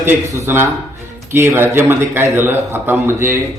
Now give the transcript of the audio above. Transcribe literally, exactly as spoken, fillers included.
एक सूचना की राज्यामध्ये काय झालं आता म्हणजे.